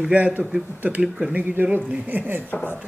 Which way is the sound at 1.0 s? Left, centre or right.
Centre.